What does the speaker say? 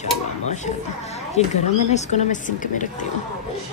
माशाल्लाह, ये गर्म है ना, इसको ना मैं सिंक में रखती हूँ।